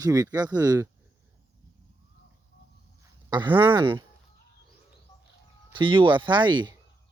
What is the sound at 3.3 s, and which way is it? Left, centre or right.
Speech, centre.